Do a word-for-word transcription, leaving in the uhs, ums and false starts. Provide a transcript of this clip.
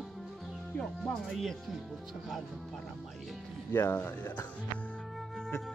Yok, bana yetiyor bu çıkardı parama yetiyor. Ya ya.